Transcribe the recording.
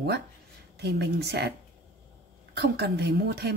Á, thì mình sẽ không cần phải mua thêm.